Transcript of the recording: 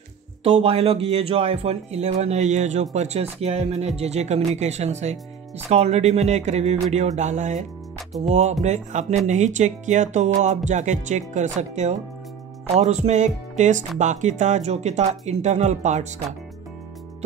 तो भाई लोग, ये जो iPhone 11 है, ये जो परचेस किया है मैंने JJ communication से, इसका ऑलरेडी मैंने एक रिव्यू वीडियो डाला है, तो वो आपने नहीं चेक किया तो वो आप जाके चेक कर सकते हो। और उसमें एक टेस्ट बाकी था जो कि था इंटरनल पार्ट्स का।